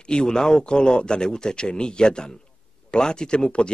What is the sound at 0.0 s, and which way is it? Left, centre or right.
Speech, left.